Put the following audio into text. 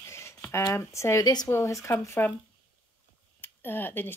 So this wool has come from the